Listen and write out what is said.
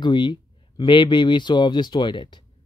Agree, maybe we sort of destroyed it.